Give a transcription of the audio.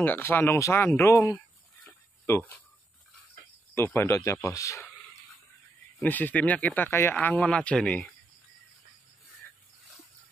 Nggak kesandung-sandung. Tuh. Tuh bandotnya, bos. Ini sistemnya kita kayak angon aja nih.